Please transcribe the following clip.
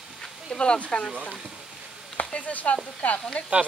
Eu vou lá buscar na sala. Tens a chave do carro. Onde é que Tá.